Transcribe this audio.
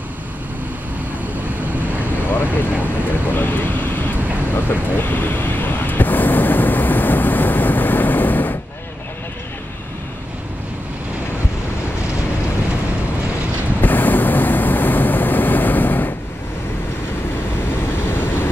Varda che mostra che xe quela lì. Questo xe molto più.